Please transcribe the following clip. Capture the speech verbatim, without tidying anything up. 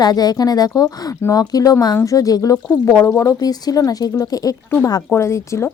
রাজা এখানে দেখো ন কিলো মাংস, যেগুলো খুব বড় বড় পিস ছিল না, সেগুলোকে একটু ভাগ করে দিচ্ছিল।